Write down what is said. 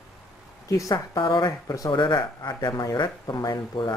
Kisah Taroreh bersaudara, ada Mayoret, pemain bola